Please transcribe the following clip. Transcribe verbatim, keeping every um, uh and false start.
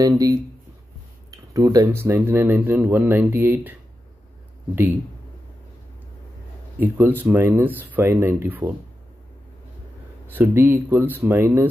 D two times ninety-nine, ninety-nine, one ninety-eight D equals minus five ninety-four. So D equals minus